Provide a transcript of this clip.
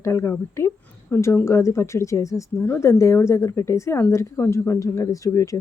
కాబట్టి కొంచెం ఉగాది పచ్చడి చేసేస్తున్నారు. దాన్ని దేవుడి దగ్గర పెట్టేసి అందరికీ కొంచెం కొంచెంగా డిస్ట్రిబ్యూట్.